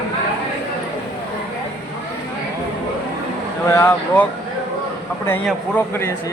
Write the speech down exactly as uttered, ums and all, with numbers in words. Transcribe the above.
હવે આ બ્લોગ આપણે અહીંયા પૂરો કરીએ છીએ.